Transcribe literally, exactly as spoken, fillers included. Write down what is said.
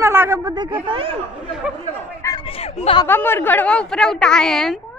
लागत देखत है। बाबा मोर गोड़वा ऊपर उठाए हैं।